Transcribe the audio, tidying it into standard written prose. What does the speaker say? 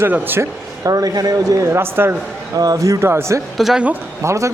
যাচ্ছে, কারণ এখানে ওই যে রাস্তার ভিউটা আছে। তো যাই হোক, ভালো থাকবেন।